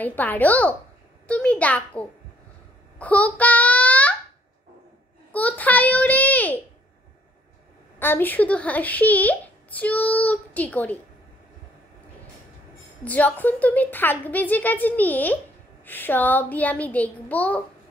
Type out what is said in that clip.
পারো তুমি ডাকো, খোকা কোথায় ওরে? আমি শুধু হাসি চুপটি করি। যখন তুমি থাকবে যে কাজ নিয়ে, সবই আমি দেখব।